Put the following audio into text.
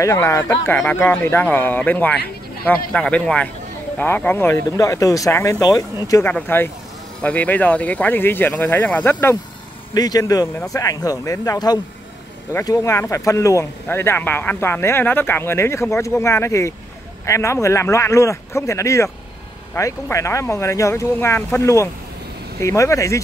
Thấy rằng là tất cả bà con thì đang ở bên ngoài, không, đang ở bên ngoài. Đó, có người thì đứng đợi từ sáng đến tối cũng chưa gặp được thầy. Bởi vì bây giờ thì cái quá trình di chuyển mọi người thấy rằng là rất đông. Đi trên đường thì nó sẽ ảnh hưởng đến giao thông. Rồi các chú công an nó phải phân luồng để đảm bảo an toàn. Nếu em nói tất cả mọi người, nếu như không có các chú công an ấy thì em nói mọi người làm loạn luôn rồi, không thể nào đi được. Đấy, cũng phải nói mọi người là nhờ các chú công an phân luồng thì mới có thể di.